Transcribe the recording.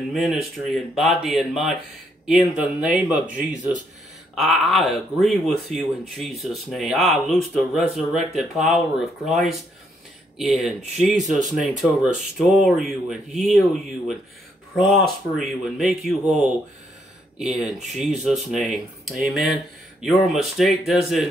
Ministry and body and mind in the name of Jesus. I agree with you in Jesus' name. I loose the resurrected power of Christ in Jesus' name to restore you and heal you and prosper you and make you whole in Jesus' name. Amen. Your mistake doesn't